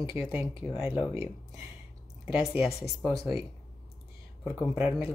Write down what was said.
Thank you, thank you, I love you. Gracias, esposo, por comprarme.